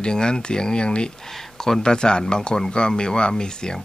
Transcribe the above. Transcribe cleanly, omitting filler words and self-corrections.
อย่างนั้นเสียงอย่างนี้คนประสาทบางคนก็มีว่ามีเสียง